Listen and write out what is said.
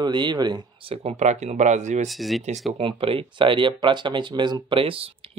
Livre, você comprar aqui no Brasil esses itens que eu comprei, sairia praticamente o mesmo preço.